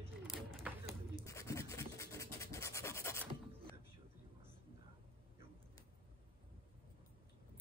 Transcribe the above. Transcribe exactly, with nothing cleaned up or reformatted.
다 피워드리고 왔습니다.